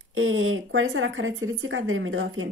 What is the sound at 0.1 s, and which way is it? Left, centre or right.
Speech, right.